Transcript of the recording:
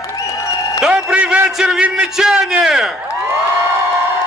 Добрий вечір, вінничани!